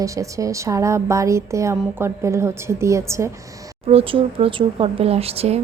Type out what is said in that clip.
এসেছে, সারা বাড়িতে আম্মু কটবেল হচ্ছে দিয়েছে, প্রচুর প্রচুর কটবেল আসছে।